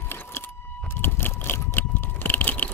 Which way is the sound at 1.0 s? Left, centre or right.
Left.